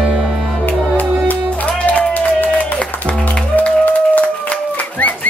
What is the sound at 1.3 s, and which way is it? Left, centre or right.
Music, left.